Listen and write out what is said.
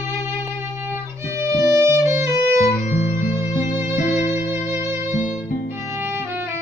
(no speech)